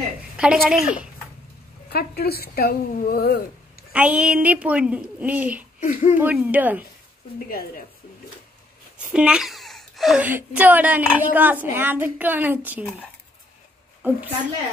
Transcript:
కడే కడే కట్టుడు స్టవ్ అయ్యింది. Food food food కాదురా, ఫుడ్ స్నాక్. చూడండి, మీకోసమే అదుక్కొని వచ్చింది.